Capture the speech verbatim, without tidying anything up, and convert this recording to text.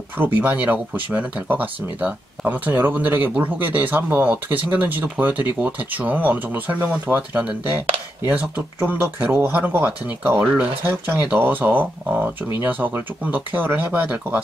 오 퍼센트 미만이라고 보시면 될 것 같습니다. 아무튼 여러분들에게 물혹에 대해서 한번 어떻게 생겼는지도 보여드리고 대충 어느 정도 설명은 도와드렸는데, 이 녀석도 좀 더 괴로워하는 것 같으니까 얼른 사육장에 넣어서 어 좀 이 녀석을 조금 더 케어를 해봐야 될 것 같습니다.